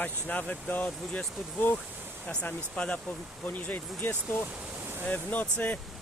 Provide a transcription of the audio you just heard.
Nawet do 22, czasami spada poniżej 20 w nocy.